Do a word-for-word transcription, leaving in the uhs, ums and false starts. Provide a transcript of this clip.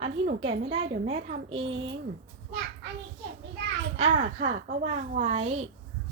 อันที่หนูแกะไม่ได้เดี๋ยวแม่ทำเอง เนี่ยอันนี้เก็บไม่ได้ อ่าค่ะ ก็วางไว้